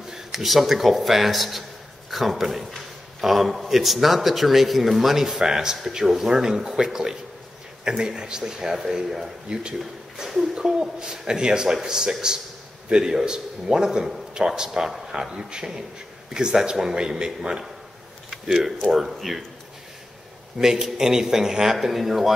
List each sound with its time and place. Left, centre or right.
0.1 s a man's voice: centre
9.5 s speech: right
10.1 s a man's voice: centre
14.0 s a sound: centre
14.4 s a man's voice: centre
18.9 s a man's voice: centre
20.5 s a man's voice: centre
21.7 s a man's voice: centre